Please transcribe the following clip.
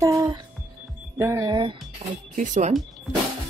There, like this one.